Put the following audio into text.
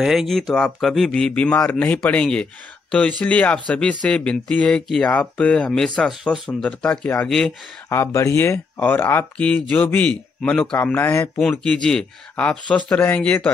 रहेगी तो आप कभी भी बीमार नहीं पड़ेंगे। तो इसलिए आप सभी से विनती है कि आप हमेशा स्वस्थ सुंदरता के आगे आप बढ़िए और आपकी जो भी मनोकामनाएं हैं पूर्ण कीजिए। आप स्वस्थ रहेंगे तो।